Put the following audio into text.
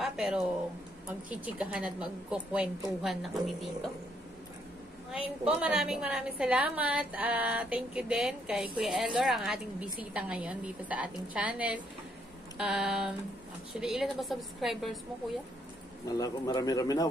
Pero magchichikahan at magkukwentuhan na kami dito. Ngayon po, maraming maraming salamat. Thank you din kay Kuya Elor, ang ating bisita ngayon dito sa ating channel. Actually, ilan na ba subscribers mo, Kuya? Marami-rami na.